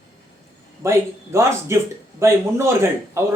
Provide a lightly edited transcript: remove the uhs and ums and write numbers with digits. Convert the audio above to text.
By God's gift, by முன்னோர்கள். அவர்.